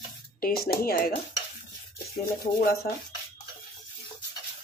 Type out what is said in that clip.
Test नहीं आएगा, इसलिए मैं थोड़ा सा।